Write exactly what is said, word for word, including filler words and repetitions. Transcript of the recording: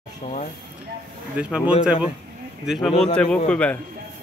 সময় যে সময় মন চাইবো, যে সময় মন চাইবো কইবা।